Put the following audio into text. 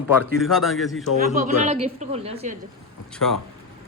پرچی دکھا داں گے اسیں 100 میں پون والا گفٹ کھولیا سی اج۔ اچھا۔